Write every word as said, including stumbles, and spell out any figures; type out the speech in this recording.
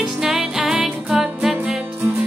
Snijdt eigen korten dat net.